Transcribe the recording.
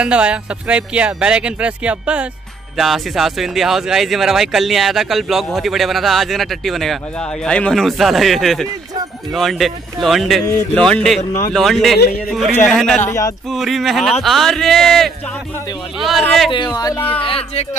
दबाया, सब्सक्राइब किया, bell icon press किया, बस। आशीष आसू इन the house guys. ये मेरा भाई कल नहीं आया था, कल ब्लॉग बहुत ही बढ़िया बना था, आज ना टट्टी बनेगा भाई। मनहूस साला ये लौंडे लौंडे लौंडे लौंडे, पूरी मेहनत पूरी मेहनत। अरे अरे।